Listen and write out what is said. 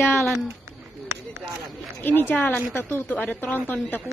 Jalan. Ini jalan kita tutup, ada tronton kita.